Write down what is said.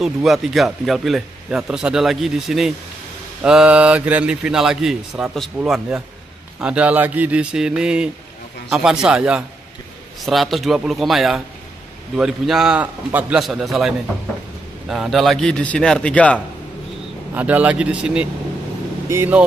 2, 3, tinggal pilih ya. Terus ada lagi di sini Grand Livina lagi 110-an ya. Ada lagi di sini Avanza ya, 120 koma ya. 2000-nya 14 kalau tidak salah ini. Nah, ada lagi di sini R3. Ada lagi di sini Ino.